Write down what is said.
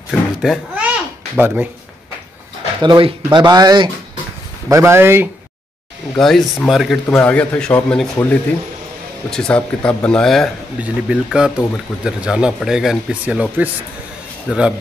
फिर मिलते हैं बाद में। चलो भाई bye bye bye bye. Guys market तो मैं आ गया था, शॉप मैंने खोल ली थी, कुछ हिसाब किताब बनाया है बिजली बिल का, तो मेरे को ज़रा जाना पड़ेगा NPCL office, ज़रा।